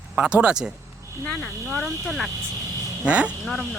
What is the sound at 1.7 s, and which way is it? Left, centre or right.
Speech, centre.